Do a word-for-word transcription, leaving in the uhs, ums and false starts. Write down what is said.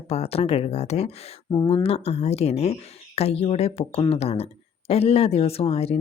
പാത്രം കഴുകാതെ മുങ്ങുന്ന ആര്യനെ കയ്യോടെ പൊക്കുന്നതാണ്. എല്ലാ ദിവസവും ആര്യൻ.